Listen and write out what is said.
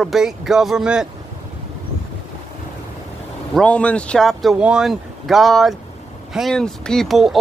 Reprobate government. Romans chapter 1, God hands people